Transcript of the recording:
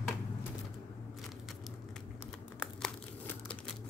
(no speech)